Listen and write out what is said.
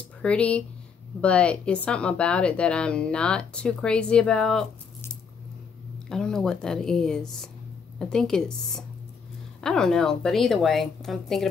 Pretty, but it's something about it that I'm not too crazy about. I don't know what that is. I think it's, I don't know. But either way, I'm thinking